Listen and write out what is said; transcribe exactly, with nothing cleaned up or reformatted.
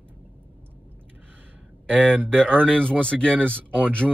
And their earnings, once again, is on June.